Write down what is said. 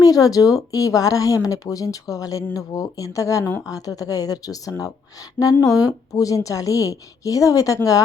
ఈరోజు ఈ వారాహ్యమ్మని పూజించుకోవాలని నువ్వు ఎంతగానో ఆతృతగా ఎదురు చూస్తున్నావు. నన్ను పూజించాలి, ఏదో విధంగా.